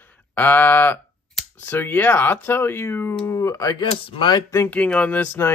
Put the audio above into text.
So yeah, I'll tell you, I guess my thinking on this knife.